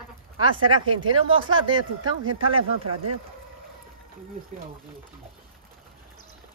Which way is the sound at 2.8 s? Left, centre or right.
Right.